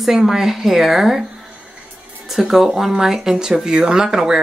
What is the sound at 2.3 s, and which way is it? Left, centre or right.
A woman's voice, centre.